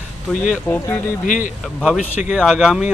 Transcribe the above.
तो ये OPD भी भविष्य के आगामी।